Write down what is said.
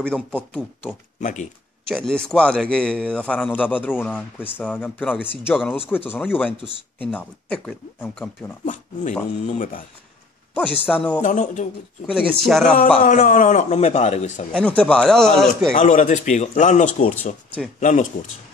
Capito un po' tutto. Ma chi? Cioè, le squadre che la faranno da padrona in questo campionato, che si giocano lo scudetto, sono Juventus e Napoli. E quello è un campionato. Ma a me non mi pare. Poi ci stanno No, quelle che si arrabattano. No, non mi pare questa cosa. E non te pare? Allora, spiega. Allora ti spiego. L'anno scorso. Sì. L'anno scorso.